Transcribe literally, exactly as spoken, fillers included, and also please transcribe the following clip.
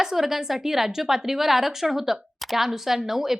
वर्गांसाठी राज्य पातळीवर आरक्षण होतं. त्यानुसार नऊ.